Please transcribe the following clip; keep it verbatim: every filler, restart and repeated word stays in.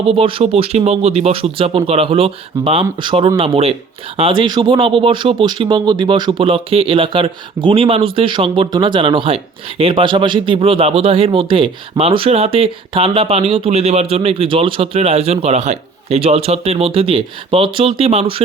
নববর্ষ পশ্চিমবঙ্গ দিবস উদযাপন করা হলো বাম শরণ্যা মোড়ে। আজ এই শুভ নববর্ষ পশ্চিমবঙ্গ দিবস উপলক্ষে এলাকার গুণী মানুষদের সংবর্ধনা জানানো হয়। এর পাশাপাশি তীব্র দাবদাহের মধ্যে মানুষের হাতে ঠান্ডা পানীয় তুলে দেওয়ার জন্য একটি জলছত্রের আয়োজন করা হয়। এই জলছত্রের মধ্যে দিয়ে পথ চলতি মানুষের।